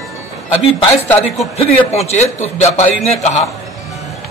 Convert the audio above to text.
अभी 22 तारीख को फिर ये पहुंचे तो उस व्यापारी ने कहा।